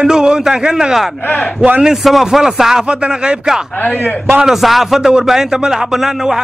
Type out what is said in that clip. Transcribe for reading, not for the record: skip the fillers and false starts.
Dhuubow intaan ka naqaan waa nin samafala, saxaafaddana qayb ka ah. Bahda saxaafadda warbaahinta madaxa bannaanna waxaa.